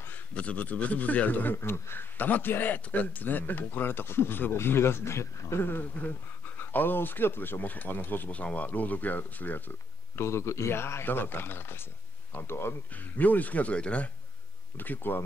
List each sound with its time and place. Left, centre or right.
0.1 s a man's voice: centre
10.1 s a man's voice: left